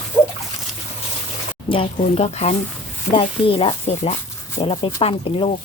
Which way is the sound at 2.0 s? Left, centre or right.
Left.